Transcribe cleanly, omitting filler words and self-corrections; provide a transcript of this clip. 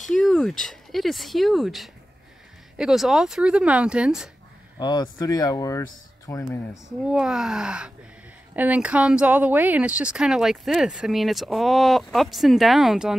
Huge. It is huge. It goes all through the mountains. Oh, 3 hours, 20 minutes. Wow. And then comes all the way, and it's just kind of like this. I mean, it's all ups and downs on.